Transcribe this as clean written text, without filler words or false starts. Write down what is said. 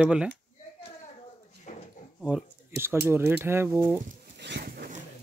है और इसका जो रेट है वो।